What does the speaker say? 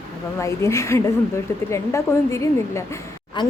അപ്പം വൈദ്യനെ കണ്ട സന്തോഷത്തിൽ രണ്ടാൾക്കൊന്നും തിരിയുന്നില്ല.